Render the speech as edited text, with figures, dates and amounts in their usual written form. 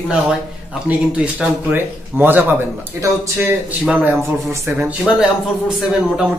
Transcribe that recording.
না হয় আপনি কিন্তু স্টান্ট করে মজা পাবেন না। এটা হচ্ছে Shimano M447। Shimano M447 মোটামুটি।